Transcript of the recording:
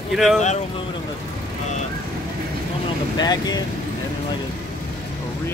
You know, lateral movement on the back end, and then like a real.